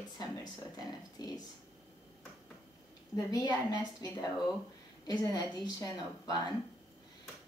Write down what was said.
Summersalt NFTs. The VR Nest video is an edition of one.